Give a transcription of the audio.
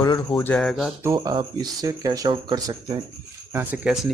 हो जाएगा तो आप इससे कैश आउट कर सकते हैं, यहाँ से कैश।